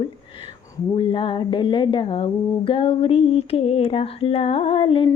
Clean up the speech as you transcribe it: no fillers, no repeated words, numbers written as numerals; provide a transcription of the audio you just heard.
હું લાડ લડાવું ગૌરી કેરા લાલ.